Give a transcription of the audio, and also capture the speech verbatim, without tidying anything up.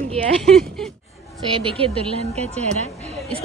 गया है। तो ये देखिए दुल्हन का चेहरा। इसको।